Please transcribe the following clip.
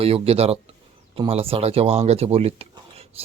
योग्य दरात तुम्हाला सडाच्या व अंगाच्या बोलीत.